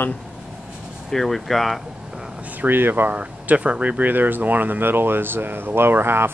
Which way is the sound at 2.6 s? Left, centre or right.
Right.